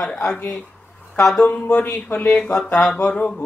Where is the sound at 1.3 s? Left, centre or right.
Centre.